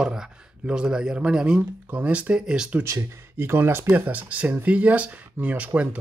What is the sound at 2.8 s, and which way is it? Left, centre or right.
Speech, right.